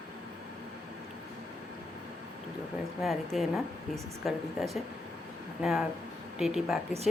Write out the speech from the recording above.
તો જો ફ્રેન્ડ્સ, મેં આ રીતે એના પીસીસ કરી દીધા છે અને આ ટેટી પાકી છે.